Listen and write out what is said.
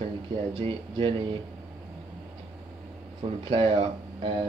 Think, yeah, Gini from the player.